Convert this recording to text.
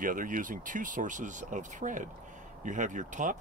Together using two sources of thread. You have your top